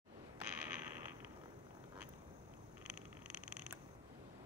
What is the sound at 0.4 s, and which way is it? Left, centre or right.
Mechanisms, centre.